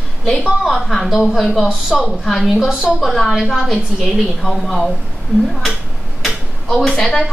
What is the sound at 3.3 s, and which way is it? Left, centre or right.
A woman's voice, centre.